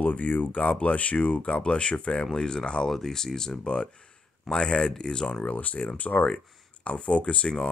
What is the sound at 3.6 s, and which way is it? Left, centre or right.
Speech, left.